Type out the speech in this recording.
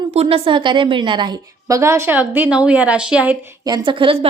पूर्ण सहकार्य मिळणार आहे. बघा, अशा अगदी 9 ह्या राशी आहेत, यांचं खरंच.